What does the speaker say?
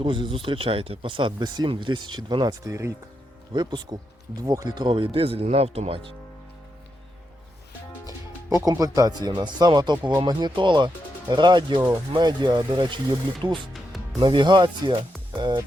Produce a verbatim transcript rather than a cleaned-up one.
Друзі, зустрічайте Passat B сім, дві тисячі дванадцятий рік випуску, двохлітровий дизель на автоматі. По комплектації у нас сама топова магнітола, радіо, медіа, до речі, є Bluetooth, навігація, е,